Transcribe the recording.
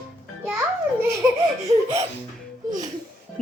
Ya ne?